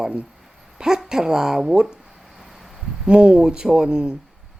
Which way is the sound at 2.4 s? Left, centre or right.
Centre.